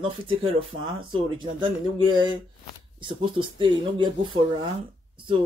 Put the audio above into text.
No fit take care of her. So Regina Daniels nowhere is supposed to stay, nowhere go for her. So.